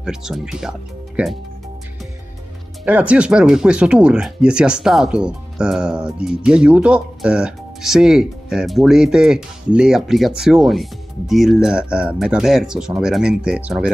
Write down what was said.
personificati. Ok? Ragazzi, io spero che questo tour vi sia stato di aiuto. Se volete, le applicazioni del metaverso sono veramente